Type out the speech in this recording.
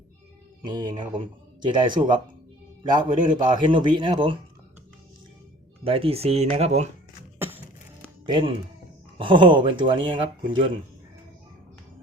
นี่นะครับผมเจไดสู้กับ ดาร์ธเวเดอร์หรือเปล่าเฮนโนบินะครับผม ใบที่สี่นะครับผม เป็นโอ้โหเป็นตัวนี้นะครับหุ่นยนต์